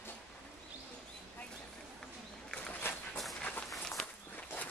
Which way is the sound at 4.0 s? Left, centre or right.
Left.